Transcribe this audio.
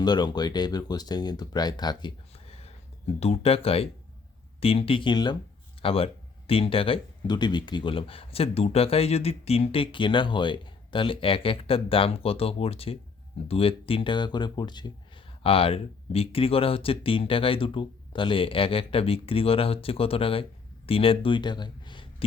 সুন্দর অঙ্ক, এই টাইপের কোশ্চেন কিন্তু প্রায় থাকে। 2 টাকায় তিনটি কিনলাম, আবার 3 টাকায় দুটি বিক্রি করলাম। আচ্ছা, 2 টাকায় যদি তিনটে কেনা হয় তাহলে এক একটার দাম কত পড়ছে? 2-এর 3 টাকা করে পড়ছে। আর বিক্রি করা হচ্ছে 3 টাকায় দুটো, তাহলে এক একটা বিক্রি করা হচ্ছে কত টাকায়? 3-এর 2 টাকায়।